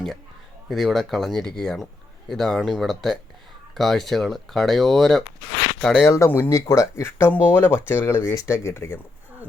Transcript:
ഇതിവിടെ കളഞ്ഞിരിക്കുകയാണ്. ഇതാണ് ഇവിടുത്തെ കാഴ്ചകൾ. കടകളുടെ മുന്നിൽ കൂടെ ഇഷ്ടംപോലെ പച്ചക്കറികൾ വേസ്റ്റാക്കി ഇട്ടിരിക്കുന്നു.